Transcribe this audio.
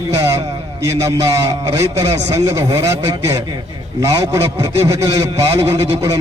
ಈ ನಮ್ಮ ರೈತರ ಸಂಘದ ಹೋರಾಟಕ್ಕೆ ನಾವು ಕೂಡ ಪ್ರತಿಭಟನೆಯಲ್ಲಿ ಪಾಲ್ಗೊಂಡಿದ್ದು ಕೂಡ.